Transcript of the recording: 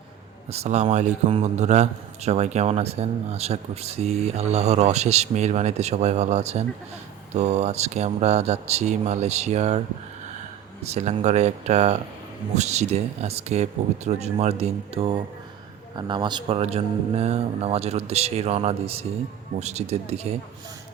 আসসালামু আলাইকুম বন্ধুরা, সবাই কেমন আছেন? আশা করছি আল্লাহর অশেষ মেহেরবানিতে সবাই ভালো আছেন। তো আজকে আমরা যাচ্ছি মালয়েশিয়ার সেলাঙ্গরে একটা মসজিদে। আজকে পবিত্র জুমার দিন, তো নামাজ পড়ার জন্য নামাজের উদ্দেশ্যেই রওনা দিয়েছি মসজিদের দিকে।